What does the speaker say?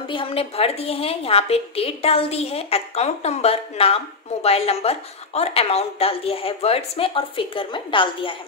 भी हमने भर दिए हैं। यहाँ पे डेट डाल दी है, अकाउंट नंबर, नाम, मोबाइल नंबर और अमाउंट डाल दिया है, वर्ड्स में और फिगर में डाल दिया है।